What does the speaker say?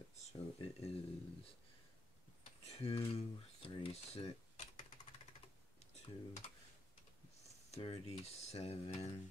So it is 2, 36, 2, 37.